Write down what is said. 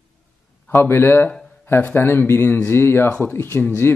Ha belə həftənin birinci yaxud ikinci.